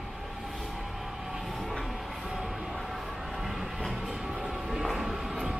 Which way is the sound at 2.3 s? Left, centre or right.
Centre.